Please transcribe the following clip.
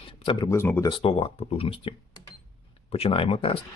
Це приблизно буде 100 Вт потужності. Починаємо тест.